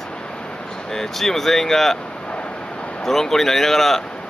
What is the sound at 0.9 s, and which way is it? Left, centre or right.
Speech, centre.